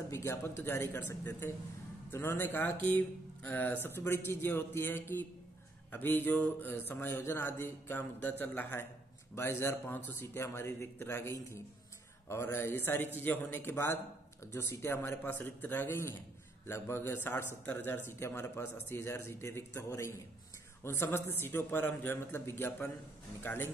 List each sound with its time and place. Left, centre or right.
0.1 s a man's voice: left
9.3 s a man's voice: left